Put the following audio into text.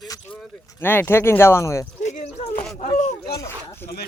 નહીં, ઠેકીને જવાનું છે.